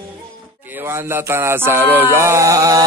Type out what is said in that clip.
Qué banda tan azarosa.